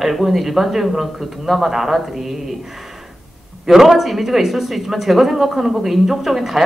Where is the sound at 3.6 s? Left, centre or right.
Centre.